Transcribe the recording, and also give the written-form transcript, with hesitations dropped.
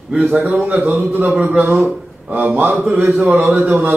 వీళ్ళు సక్రమంగా చదువుతున్నప్పుడు కూడాను మార్కులు వేసేవాళ్ళు ఎవరైతే ఉన్నారో.